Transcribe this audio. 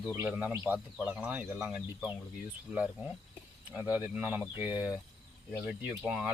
ஊரில் இருந்தாலும் பார்த்து பழகலாம். இதெல்லாம் கண்டிப்பாக உங்களுக்கு யூஸ்ஃபுல்லாக இருக்கும். அதாவது எப்படின்னா நமக்கு இதை வெட்டி வைப்போம்.